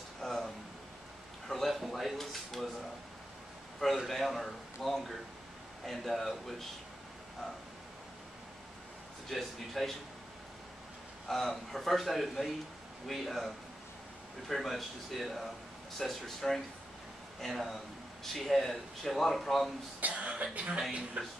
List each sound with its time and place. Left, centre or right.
0.2 s a sound: centre
1.5 s a sound: centre
4.1 s speech: centre
9.3 s speech: centre
11.2 s speech: centre
14.5 s speech: centre
20.0 s speech: right